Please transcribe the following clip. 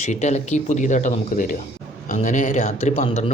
Sheet അലക്കി പുതിയതായിട്ടാണ് നമുക്ക് തരിക. അങ്ങനെ രാത്രി 12.